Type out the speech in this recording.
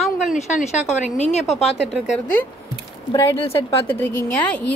உங்கள் நிஷா, நிஷா கவரிங். நீங்கள் இப்போ பார்த்துட்டு இருக்கிறது பிரைடல் செட் பார்த்துட்டு இருக்கீங்க.